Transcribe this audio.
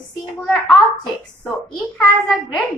Singular object, so it has a great